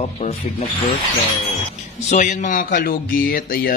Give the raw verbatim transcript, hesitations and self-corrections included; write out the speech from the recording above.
Perfect na perfect. So, ayun mga kalugit, ayan.